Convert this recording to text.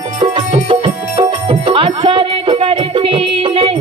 असर करती नहीं।